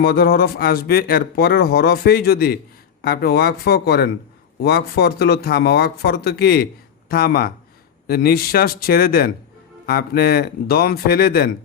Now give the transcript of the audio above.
মদের হরফ আসবে, এর পরের হরফেই যদি আপনি ওয়াকফ করেন, ওয়াকফ অর্থ হলো থামা, ওয়াকফ অর্থ কি? থামা। নিঃশ্বাস ছেড়ে দেন, আপনি দম ফেলে দেন।